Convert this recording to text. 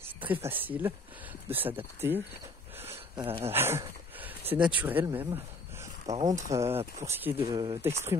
C'est très facile de s'adapter. C'est naturel même. Par contre, pour ce qui est d'exprimer